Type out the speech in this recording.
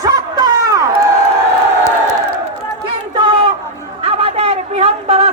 সত্য, কিন্তু আমাদের বৃহত্তর।